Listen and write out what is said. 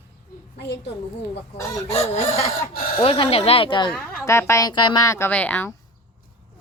มาเห็นต้นมะฮุ่งว่าขอให้เด้อ โอ้ยคันอยากได้ก็ไกลไปไกลมากก็แวะเอา